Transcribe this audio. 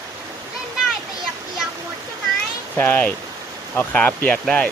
เล่นได้แต่อย่าเปียกหมดใช่ไหม ใช่ เอาขาเปียกได้